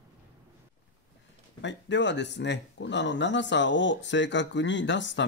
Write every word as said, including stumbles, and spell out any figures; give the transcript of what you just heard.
はい、ではですね、このあの長さを正確に出すた